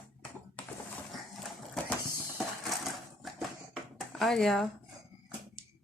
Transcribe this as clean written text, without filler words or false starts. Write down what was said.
Arya.